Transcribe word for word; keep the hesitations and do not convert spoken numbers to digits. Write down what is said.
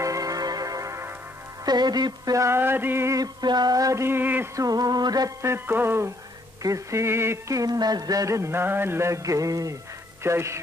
तेरी प्यारी प्यारी सूरत को किसी की नजर ना लगे। चश्मे।